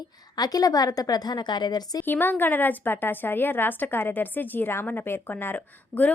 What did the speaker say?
అఖిల భారత ప్రధాన కార్యదర్శి హిమాంగణరాజ్ భట్టాచార్య, రాష్ట్ర కార్యదర్శి జి రామన్న పేర్కొన్నారు.